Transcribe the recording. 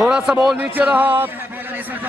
थोड़ा सा बॉल नीचे रहा।